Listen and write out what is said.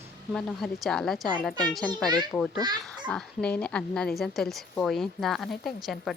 మనోహరి చాలా చాలా టెన్షన్ పడిపోతూ, నేనే అన్న నిజం తెలిసిపోయిందా అని టెన్షన్.